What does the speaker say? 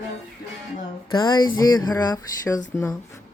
Та й зіграв, що знав.